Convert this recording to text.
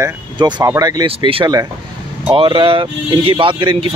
जो फाफड़ा के लिए स्पेशल है। और इनकी बात करें, इनकी।